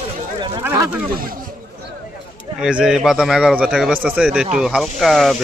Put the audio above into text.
এই যে এই বাদাম 11,000 টাকা বেচতেছে, এটা একটু হালকা।